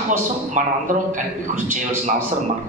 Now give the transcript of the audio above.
కోసం మనం అందరం కలిపి కృషి చేయవలసిన అవసరం మనకు.